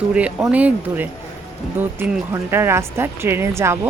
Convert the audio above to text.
দূরে, অনেক দূরে, 2-3 ঘন্টার রাস্তা, ট্রেনে যাব।